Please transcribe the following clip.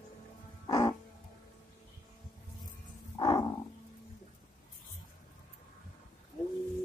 (no speech)